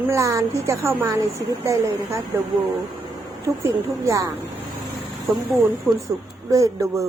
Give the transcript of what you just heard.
ำราญที่จะเข้ามาในชีวิตได้เลยนะคะ The World ทุกสิ่งทุกอย่าง สมบูรณ์พูนสุขด้วย The World.